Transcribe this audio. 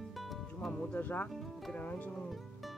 De uma muda já grande, um